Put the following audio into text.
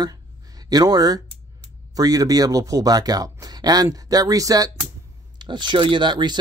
In order for you to be able to pull back out. And that reset, let's show you that reset.